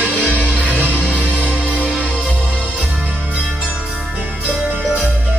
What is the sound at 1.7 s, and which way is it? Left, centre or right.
Music, right.